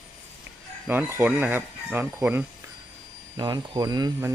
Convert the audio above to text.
หนอนขนนะครับหนอนขน หนอนขนมัน